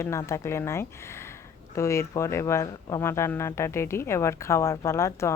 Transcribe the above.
না থাকলে নাই। তো এরপর এবার আমার রান্নাটা রেডি, এবার খাওয়ার পালা। তো।